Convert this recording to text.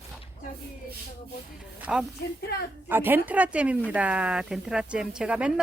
저기 저거 뭐지? 아, 덴트라잼입니다. 덴트라잼. 제가 맨날.